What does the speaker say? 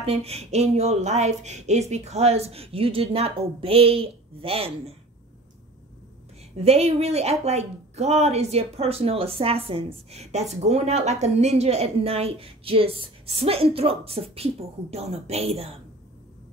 In your life is because you did not obey them. They really act like God is their personal assassins that's going out like a ninja at night, just slitting throats of people who don't obey them.